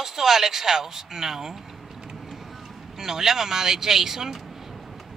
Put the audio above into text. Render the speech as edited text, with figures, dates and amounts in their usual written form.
To Alex's house. No. No, la mamá de Jason.